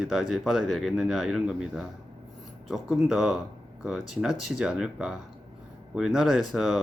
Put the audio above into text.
다 이제 받아야 되겠느냐 이런 겁니다. 조금 더 지나치지 않을까. 우리나라에서.